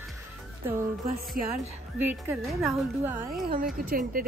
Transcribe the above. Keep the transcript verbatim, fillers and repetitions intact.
तो बस यार वेट कर रहे हैं राहुल दुआ आए, हमें कुछ एंटरटेन।